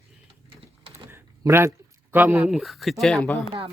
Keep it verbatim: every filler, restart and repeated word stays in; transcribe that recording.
มันก็มึงมึงคือแจ้งบ่ ดำ.